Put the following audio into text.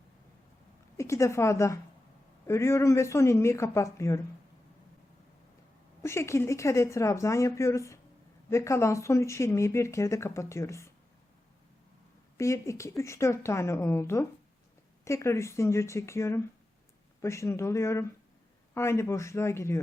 İki defa da örüyorum ve son ilmeği kapatmıyorum. Bu şekilde 2 adet trabzan yapıyoruz ve kalan son 3 ilmeği bir kere de kapatıyoruz. 1, 2, 3, 4 tane oldu. Tekrar 3 zincir çekiyorum. Başını doluyorum. Aynı boşluğa giriyorum.